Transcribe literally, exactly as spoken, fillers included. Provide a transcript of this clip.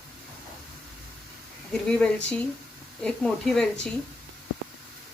हिरवी वेलची, एक मोठी वेलची.